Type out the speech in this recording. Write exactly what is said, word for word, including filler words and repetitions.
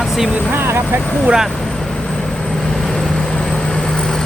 สี่หมื่นห้าครับแพ็คคู่นะ